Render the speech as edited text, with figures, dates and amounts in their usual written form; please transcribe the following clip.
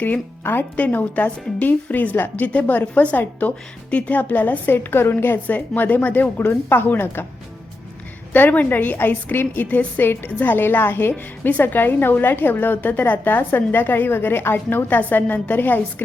Cream 8 ते 9 तास deep फ्रीजला, जिथे बर्फ साठतो तिथे आपल्याला सेट करून घ्यायचं आहे. मध्ये मध्ये उघडून पाहू नका. तर मंडळी, आईस्क्रीम इथे सेट झालेला आहे. मी सकाळी 9ला ठेवलं होतं, तर आता संध्याकाळी वगैरे 8-9 तासांनंतर हे आईस्क्रीम.